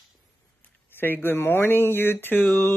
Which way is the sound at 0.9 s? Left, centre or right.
Left.